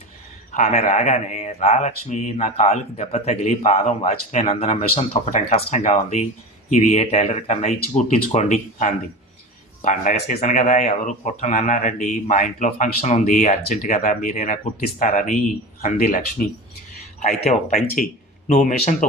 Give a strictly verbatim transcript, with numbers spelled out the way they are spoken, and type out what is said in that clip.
ఆమె రాగానే, రా లక్ష్మి, నా కాలుకి దెబ్బ తగిలి పాదం వాచిపోయినందున మిషన్ తొక్కడం కష్టంగా ఉంది, ఇవి ఏ టైలర్ కన్నా ఇచ్చి కుట్టించుకోండి అంది. పండగ సీజన్ కదా, ఎవరు కుట్టనన్నారండి, మా ఇంట్లో ఫంక్షన్ ఉంది, అర్జెంట్ కదా, మీరైనా కుట్టిస్తారని అంది లక్ష్మి. అయితే ఒక పని చెయ్యి, నువ్వు మిషన్.